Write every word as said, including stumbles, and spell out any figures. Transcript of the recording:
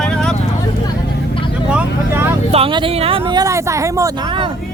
นะครับ เตรียมพร้อมพันยาง สองนาทีนะ มีอะไรใส่ให้หมดนะ